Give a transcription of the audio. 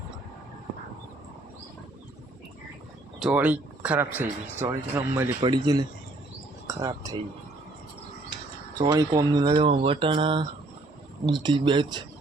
ચોળી ખરાબ થઈ ગઈ. ચોળી અંબાલી પડી ગઈ ને ખરાબ થઈ ગઈ. ચોળી કોમનું નથી. વટાણા, દૂધી બે જ.